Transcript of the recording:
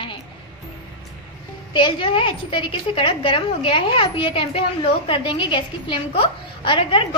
है। तेल जो है अच्छी तरीके से कड़क गर्म हो गया है। अब ये टाइम पे हम लो कर देंगे गैस की फ्लेम को। और अगर